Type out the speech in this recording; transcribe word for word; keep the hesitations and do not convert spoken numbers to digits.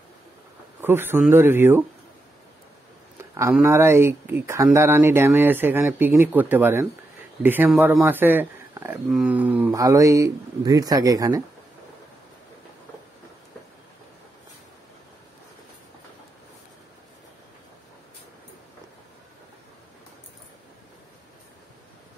খুব সুন্দর ভিউ। আপনারা এই খান্দারানি ড্যামে এসে এখানে পিকনিক করতে পারেন। ডিসেম্বর মাসে ভালোই ভিড় থাকে এখানে।